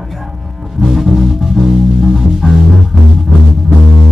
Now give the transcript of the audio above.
(no speech)